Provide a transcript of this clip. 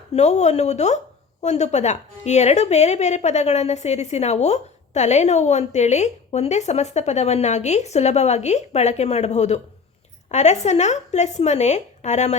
ನೋವು ಅನ್ನುವುದು ಒಂದು ಪದ. ಈ ಎರಡು ಬೇರೆ ಬೇರೆ ಪದಗಳನ್ನು ಸೇರಿಸಿ ನಾವು ತಲೆನೋವು ಅಂತೇಳಿ ಒಂದೇ ಸಮಸ್ತ ಪದವನ್ನಾಗಿ ಸುಲಭವಾಗಿ ಬಳಕೆ ಮಾಡಬಹುದು. ಅರಸನ ಪ್ಲಸ್ ಮನೆ ಅರಮನೆ.